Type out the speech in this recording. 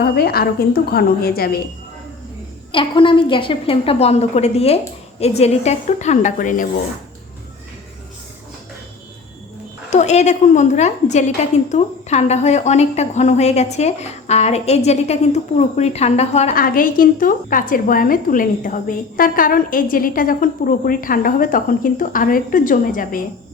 হবে, আরও কিন্তু ঘন হয়ে যাবে। এখন আমি গ্যাসের ফ্লেমটা বন্ধ করে দিয়ে এই জেলিটা একটু ঠান্ডা করে নেব। তো এই দেখুন বন্ধুরা, জেলিটা কিন্তু ঠান্ডা হয়ে অনেকটা ঘন হয়ে গেছে। আর এই জেলিটা কিন্তু পুরোপুরি ঠান্ডা হওয়ার আগেই কিন্তু কাচের বয়ামে তুলে নিতে হবে। তার কারণ এই জেলিটা যখন পুরোপুরি ঠান্ডা হবে তখন কিন্তু আরও একটু জমে যাবে।